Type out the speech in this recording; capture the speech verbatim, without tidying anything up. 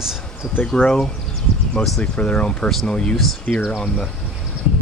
That they grow, mostly for their own personal use here on the